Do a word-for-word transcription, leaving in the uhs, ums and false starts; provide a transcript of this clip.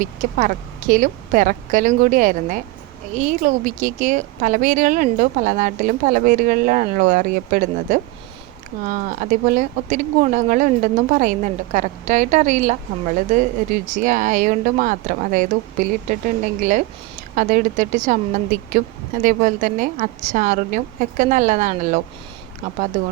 റൂബിക്ക പറക്കലും പിറക്കലും കൂടിയായിരുന്നേ. ഈ റൂബിക്കയ്ക്ക് പല പേരുകളുണ്ട്, പല നാട്ടിലും പല പേരുകളിലാണല്ലോ അറിയപ്പെടുന്നത്. അതേപോലെ ഒത്തിരി ഗുണങ്ങളുണ്ടെന്നും പറയുന്നുണ്ട്. കറക്റ്റായിട്ട് അറിയില്ല, നമ്മളിത് രുചിയായതുകൊണ്ട് മാത്രം, അതായത് ഉപ്പിലിട്ടിട്ടുണ്ടെങ്കിൽ അതെടുത്തിട്ട് ചമ്മന്തിക്കും അതേപോലെ തന്നെ അച്ചാറിനും ഒക്കെ നല്ലതാണല്ലോ. അപ്പോൾ അതുകൊണ്ട്.